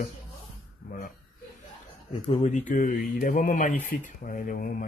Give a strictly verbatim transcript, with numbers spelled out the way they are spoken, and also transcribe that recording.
Voilà. Je peux vous dire qu'il est vraiment magnifique. Voilà, il est vraiment magnifique.